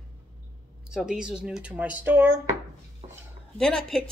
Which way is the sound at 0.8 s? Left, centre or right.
Centre.